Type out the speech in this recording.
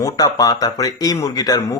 মোটা পা, তারপরে এই মুরগিটার মুখ।